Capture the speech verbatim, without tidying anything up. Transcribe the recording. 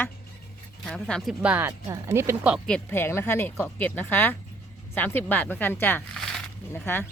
ถางละสามสิบบาทอ่ะอันนี้เป็นเกาะเกร็ดแผงนะคะนี่เกาะเกร็ดนะคะ สามสิบบาทเหมือนกันจ้ะ นี่นะคะ